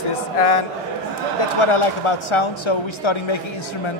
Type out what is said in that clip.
And that's what I like about sound. So we started making instruments.